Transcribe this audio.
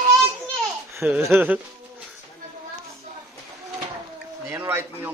Handwriting.